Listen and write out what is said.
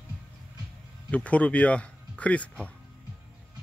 유포르비아 크리스파.